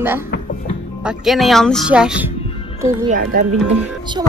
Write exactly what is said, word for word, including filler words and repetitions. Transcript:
Bak gene yanlış yer. Dolu yerden bindim. Şu